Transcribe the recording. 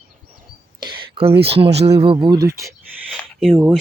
Колись, можливо, будуть. І ось.